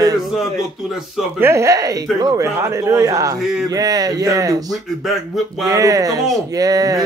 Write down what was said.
His son go through that suffering. Hey, hey, glory, hallelujah. Yeah, yes. His back whipped wide open. Come on. Yes.